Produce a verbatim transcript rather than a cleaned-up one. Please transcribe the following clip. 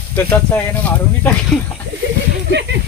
तसाच आहे ना, मारून टाकला.